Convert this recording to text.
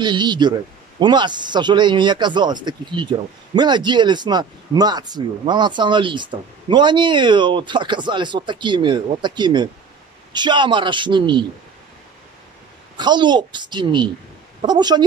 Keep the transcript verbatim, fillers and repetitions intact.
Лидеры. У нас, к сожалению, не оказалось таких лидеров. Мы надеялись на нацию, на националистов. Но они вот оказались вот такими, вот такими чаморошными, холопскими. Потому что они